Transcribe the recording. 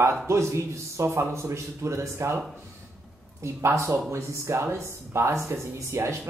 Dois vídeos só falando sobre a estrutura da escala e passo algumas escalas básicas iniciais.